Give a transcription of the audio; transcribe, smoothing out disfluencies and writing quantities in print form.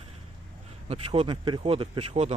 На пешеходных переходах пешеходам.